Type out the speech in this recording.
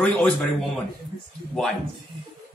Always very warm one. Why?